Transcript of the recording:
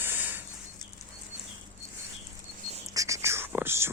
Patrzcie.